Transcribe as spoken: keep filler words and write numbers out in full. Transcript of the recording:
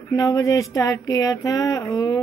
नौ बजे स्टार्ट किया था और।